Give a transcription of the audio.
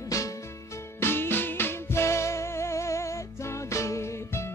Il t'est tant.